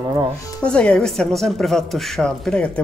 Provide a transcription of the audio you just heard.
No? Ma sai che questi hanno sempre fatto shampoo, non è che te